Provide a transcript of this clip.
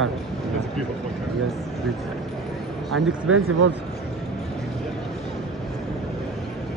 It's a beautiful car. Yes, beautiful. And expensive also.